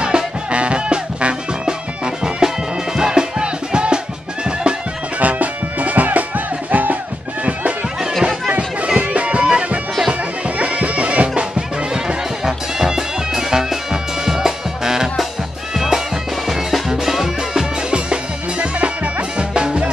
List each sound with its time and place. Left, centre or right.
0.0 s music: right
5.2 s music: right
8.2 s a sound: centre
8.5 s music: right
12.4 s music: centre
17.9 s music: right